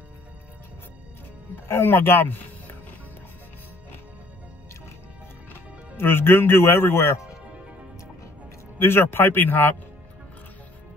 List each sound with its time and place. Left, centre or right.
1.5 s speech: left
5.5 s speech: left
8.7 s speech: left